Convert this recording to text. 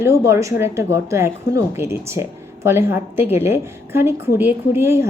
বড়সড় একটা গর্ত এখনও উঁকি দিচ্ছে, ফলে হাঁটতে গেলে খানিক খুঁড়িয়ে খুঁড়িয়েই।